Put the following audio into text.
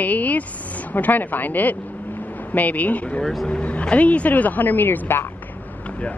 We're trying to find it. Maybe. Where is it? I think he said it was 100 meters back. Yeah.